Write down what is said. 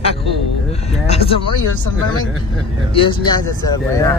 Aku. Semono ya seneng ning ya wis nyah jajal kowe.